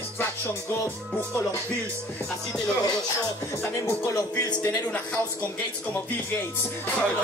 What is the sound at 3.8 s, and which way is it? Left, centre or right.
Speech, left.